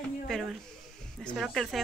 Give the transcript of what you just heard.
Pero bueno, espero que les haya